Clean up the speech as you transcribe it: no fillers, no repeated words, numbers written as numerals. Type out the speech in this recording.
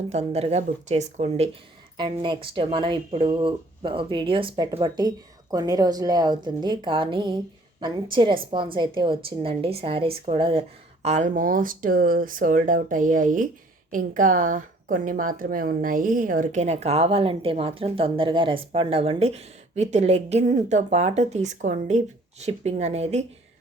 తొందరగా బుక్ చేసుకోండి. And next మనం ఇప్పుడు వీడియోస్ పెట్టబట్టి కొన్ని రోజులే అవుతుంది, కానీ మంచి రెస్పాన్స్ అయితే వచ్చిందండి. శారీస్ కూడా almost sold out అయ్యాయి, ఇంకా కొన్ని మాత్రమే ఉన్నాయి. ఎవరికైనా కావాలంటే మాత్రం తొందరగా రెస్పాండ్ అవ్వండి. విత్ లెగ్గిన్తో పాటు తీసుకోండి. షిప్పింగ్ అనేది.